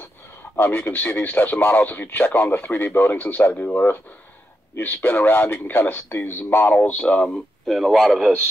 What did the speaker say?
You can see these types of models. If you check on the 3D buildings inside of Google Earth, you spin around, you can kind of see these models, and a lot of this.